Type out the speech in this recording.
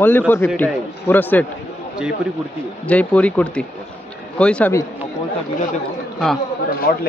Only 450 पूरा set. जयपुरी कुर्ती। जयपुरी कुर्ती कोई सा भी। कौन सा भी देखो। हाँ। पूरा लॉट।